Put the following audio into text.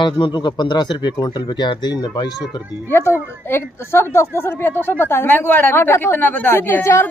का 1500 रुपये क्विंटल पे क्या कर दी, इनने 2200 कर दिए। ये तो एक सब 10-10 रुपये तो सब बता। महंगवाड़ा भी तो कितना बता दिया। 4।